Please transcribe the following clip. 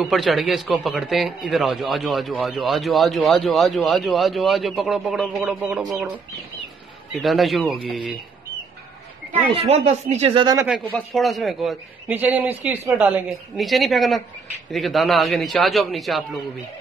ऊपर चढ़ गया, इसको पकड़ते हैं। इधर आ जाओ आ जाओ आ जाओ आ जाओ आ जाओ आ जाओ आ जाओ आ जाओ आ जाओ आ जाओ आ जाओ, पकड़ो पकड़ो पकड़ो पकड़ो पकड़ो। ये डरना शुरू हो गई ये। उस्मान बस नीचे ज्यादा ना फेंको, बस थोड़ा सा फेंको, नीचे नहीं, हम इसकी इसमें डालेंगे, नीचे नहीं फेंकना। देखिए दाना आगे नीचे आ जाओ, अब नीचे आप लोगों भी।